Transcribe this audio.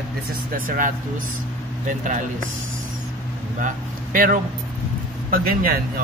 This is the serratus ventralis. Diba? Pero pag ganyan,